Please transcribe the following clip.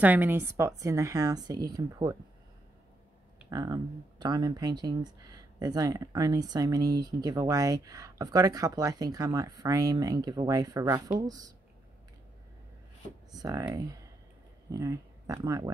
So many spots in the house that you can put diamond paintings. There's only so many you can give away. I've got a couple I think I might frame and give away for raffles. So, you know, that might work.